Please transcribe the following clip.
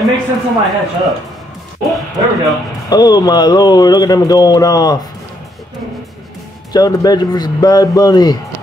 It makes sense in my head, shut up. Oh, there we go. Oh my lord, look at them going off. Shelton Benjamin versus Bad Bunny.